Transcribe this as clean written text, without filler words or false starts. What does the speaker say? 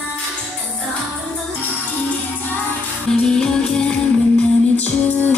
내 기억에 왜 남이.